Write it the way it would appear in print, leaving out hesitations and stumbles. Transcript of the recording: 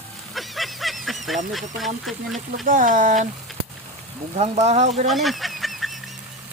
Sus, kalami sa itong antik nga nitlogan. Bughang bahaw gid ni.